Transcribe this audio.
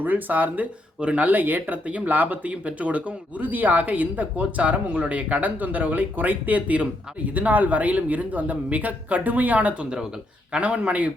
தொழில் சார்ந்து ஒரு நல்ல ஏற்றத்தையும் லாபத்தையும் பெற்றுக் கொடுக்கும். உறுதியாக இந்த கோச்சாரம் உங்களுடைய கடன் தொந்தரவுகளை குறைத்தே தீரும். இது நாள் வரையிலும் இருந்து வந்த மிக கடுமையான தொந்தரவுகள், கணவன் மனைவி.